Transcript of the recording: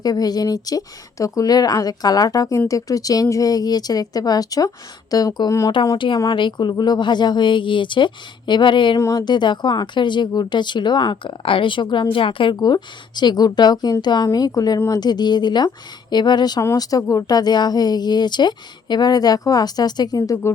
ভেজে নিচ্ছি। তো কুলের কালারটাও কিন্তু একটু চেঞ্জ হয়ে গিয়েছে, দেখতে পাচ্ছ। তো মোটামুটি আমার এই কুলগুলো ভাজা হয়ে গিয়েছে। এবারে এর মধ্যে দেখো আখের যে গুড়টা ছিল, 250 গ্রাম যে আখের গুড়, সেই গুড়টাও কিন্তু আমি কুলের মধ্যে দিয়ে দিলাম। এবারে সমস্ত গুড়টা দেওয়া হয়ে গিয়েছে। এবারে দেখো আস্তে আস্তে কিন্তু গুড়।